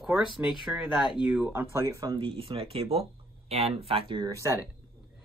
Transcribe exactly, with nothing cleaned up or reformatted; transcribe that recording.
Of course, make sure that you unplug it from the Ethernet cable and factory reset it.